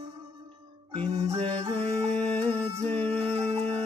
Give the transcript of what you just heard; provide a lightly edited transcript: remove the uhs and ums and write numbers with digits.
İn dereye dereye.